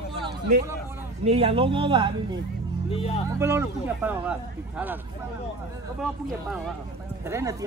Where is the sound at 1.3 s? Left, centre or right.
Centre.